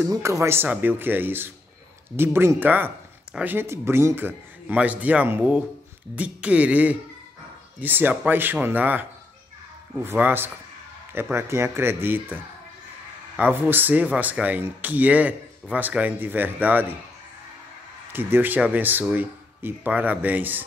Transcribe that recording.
Nunca vai saber o que é isso. De brincar, a gente brinca, mas de amor, de querer, de se apaixonar, o Vasco é para quem acredita. A você, vascaíno, que é vascaíno de verdade, que Deus te abençoe e parabéns.